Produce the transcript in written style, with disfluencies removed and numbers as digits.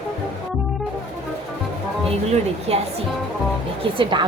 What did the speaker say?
এইগুলো রেখে আসি, রেখে এসে ডাক।